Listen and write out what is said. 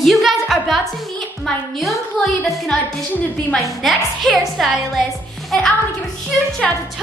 You guys are about to meet my new employee that's gonna audition to be my next hairstylist. And I wanna give a huge shout out to